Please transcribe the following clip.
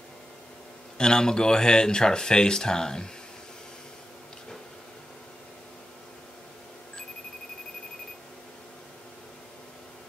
And I'm going to go ahead and try to FaceTime.